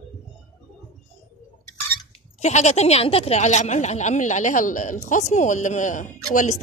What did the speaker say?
في حاجة تانية عندك على عامل عليها الخصم ولا هو اللي؟